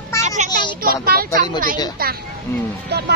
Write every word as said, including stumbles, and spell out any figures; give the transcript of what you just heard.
អាផ្លែតាំងទាត់បាល់ចំកន្លែងតា ទាត់។